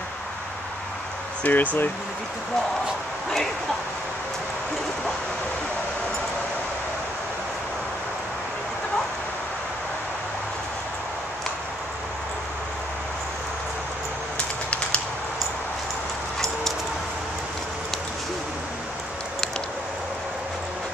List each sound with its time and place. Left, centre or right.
1.4 s speech: left